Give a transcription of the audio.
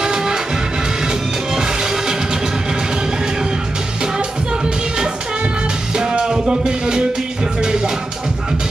早速来ました。さあ、お得意のルーティンで攻めるか。